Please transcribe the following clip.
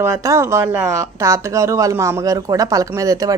తర్వాత వాళ్ళ తాతగారు వాళ్ళ మామగారు కూడా పలక మీద అయితే.